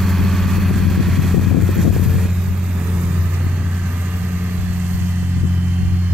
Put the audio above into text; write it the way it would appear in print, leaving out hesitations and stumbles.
(no speech)